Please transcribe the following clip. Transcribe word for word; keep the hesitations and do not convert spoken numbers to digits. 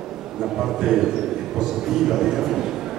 Una parte expositiva, digamos.